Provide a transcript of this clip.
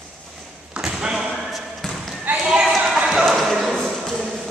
Hey, you got something.